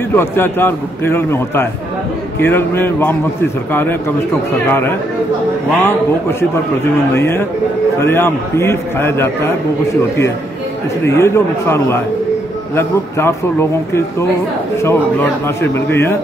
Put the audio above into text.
जो अत्याचार केरल में होता है, केरल में वामपंथी सरकार है, कम्युनिस्टों की सरकार है, वहाँ गोकशी पर प्रतिबंध नहीं है, सरेआम बीफ खाया जाता है, गोकशी होती है। इसलिए ये जो नुकसान हुआ है, लगभग 400 लोगों की तो शव लाशें मिल गई हैं।